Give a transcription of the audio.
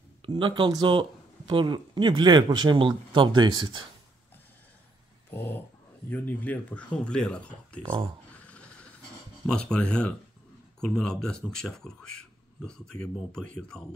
Na kallzo për një vlerë për shembull të abdesit. Po, jo një vlerë, po shumë vlera ka abdesi. Po. Mas pari herë, kur merr abdes nuk shef kërkush. Do thotë e ke bon për hir të.